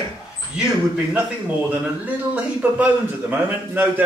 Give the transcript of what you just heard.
You would be nothing more than a little heap of bones at the moment, no doubt.